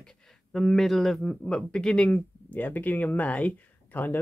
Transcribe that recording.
The middle of, beginning of May, kind of.